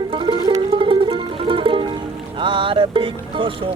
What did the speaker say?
আর বৃক্ষ।